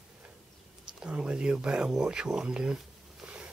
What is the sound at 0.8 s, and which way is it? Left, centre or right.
Speech, centre.